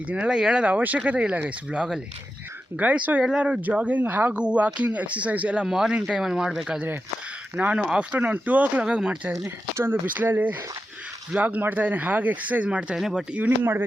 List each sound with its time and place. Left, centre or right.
0.1 s speech: centre
5.6 s speech: centre
7.5 s speech: centre
9.4 s speech: right; by 13.0 s centre
13.0 s speech: centre